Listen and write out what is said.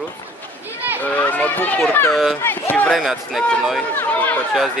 Mă bucur că și vremea ține cu noi, după ce azi.